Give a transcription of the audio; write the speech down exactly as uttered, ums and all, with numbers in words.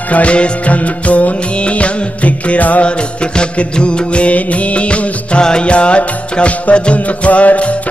करेस कंतोनी अंत किरार तिखक धुए नी उस्ता यार कप्पदुन ख्वार।